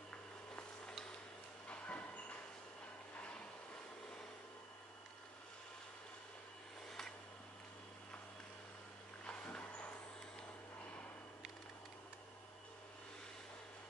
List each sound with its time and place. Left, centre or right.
1.7 s train: left
9.2 s vehicle: left